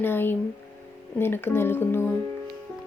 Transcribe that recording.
നിനക്ക് നൽകുന്നു.